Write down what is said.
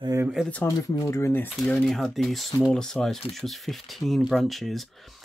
At the time of me ordering this, they only had the smaller size, which was 15 branches.